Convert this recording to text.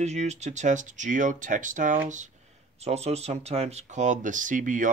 Is used to test geotextiles. It's also sometimes called the CBR.